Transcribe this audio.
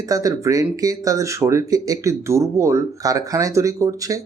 তাদের ব্রেনকে, তাদের শরীরকে একটি দুর্বল কারখানায় তৈরি করছে।